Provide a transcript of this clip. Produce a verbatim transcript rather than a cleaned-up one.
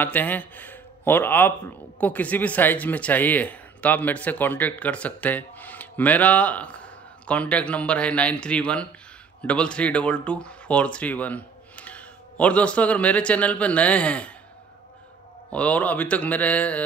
आते हैं और आपको किसी भी साइज में चाहिए तो आप मेरे से कांटेक्ट कर सकते हैं। मेरा कांटेक्ट नंबर है nine three one double three double two four three one. और दोस्तों अगर मेरे चैनल पर नए हैं और अभी तक मेरे।